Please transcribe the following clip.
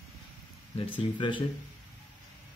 Let's refresh it.